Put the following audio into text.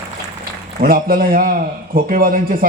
म्हणून आपल्याला ह्या खोकेवाल्यांचे.